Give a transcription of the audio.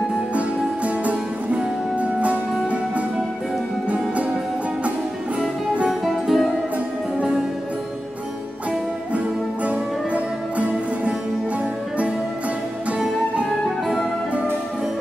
(no speech)